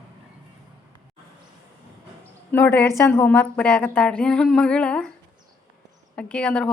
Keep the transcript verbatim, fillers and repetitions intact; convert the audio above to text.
ನೋಡ್ರಿ, ಎಷ್ಟು ಚಂದ ಹೋಮ್ವರ್ಕ್ ಬರೆಯಾಕತ್ತಾಳ್ರಿ ನನ್ನ ಮಗಳು. ಅಕ್ಕಿಗಂದ್ರೆ.